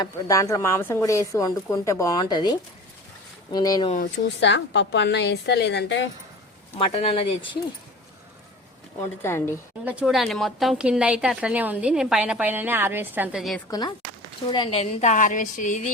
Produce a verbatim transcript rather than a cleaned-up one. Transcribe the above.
దాంట్లో మాంసం కూడా వేసి వండుకుంటే బాగుంటుంది. నేను చూస్తా, పప్పు అన్న వేస్తా, లేదంటే మటన్ అన్న తెచ్చి వండుతా అండి. ఇంకా చూడండి, మొత్తం కింద అయితే అట్లనే ఉంది. నేను పైన పైననే హార్వెస్ట్ అంతా చేసుకున్నా. చూడండి ఎంత హార్వెస్ట్ ఇది.